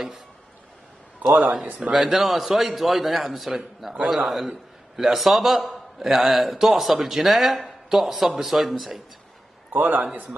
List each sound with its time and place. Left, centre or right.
1.2 s a man's voice: right
1.8 s a man's voice: centre
9.7 s a man's voice: right